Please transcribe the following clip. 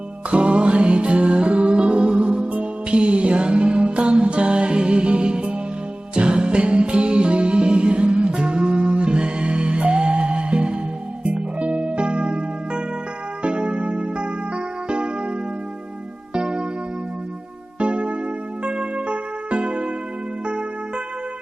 ขอให้เธอรู้ พี่ยังตั้งใจ จะเป็นพี่เลี้ยงดูแล